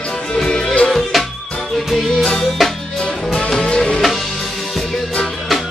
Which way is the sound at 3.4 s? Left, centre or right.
Centre.